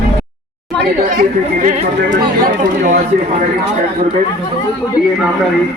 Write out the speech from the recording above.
Gate আছে, সেই গেটের সামনে একটা QR code দেওয়া আছে, ওখানে স্ক্যান করবেন, দিয়ে নামটা।